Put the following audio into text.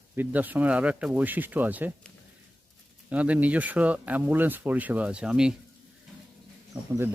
বৃদ্ধাশ্রমের আরও একটা বৈশিষ্ট্য আছে, এনাদের নিজস্ব অ্যাম্বুলেন্স পরিষেবা আছে। আমি আপনাদের।